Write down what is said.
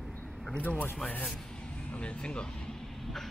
I didn't wash my hand. I mean finger.